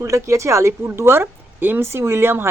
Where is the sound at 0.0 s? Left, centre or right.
Right.